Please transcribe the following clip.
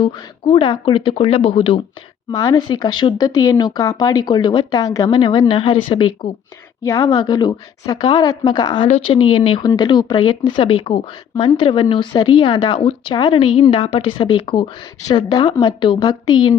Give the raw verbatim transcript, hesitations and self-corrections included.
ಕೂಡ ಕುಳಿತುಕೊಳ್ಳಬಹುದು. ಮಾನಸಿಕ ಶುದ್ಧತೆಯನ್ನು ಕಾಪಾಡಿಕೊಳ್ಳುವತ್ತ ಗಮನವನ್ನು ಹರಿಸಬೇಕು. ಯಾವಾಗಲೂ ಸಕಾರಾತ್ಮಕ ಆಲೋಚನೆಯನ್ನೇ ಹೊಂದಲು ಪ್ರಯತ್ನಿಸಬೇಕು. ಮಂತ್ರವನ್ನು ಸರಿಯಾದ ಉಚ್ಚಾರಣೆಯಿಂದ ಪಠಿಸಬೇಕು. ಶ್ರದ್ಧಾ ಮತ್ತು ಭಕ್ತಿಯಿಂದ.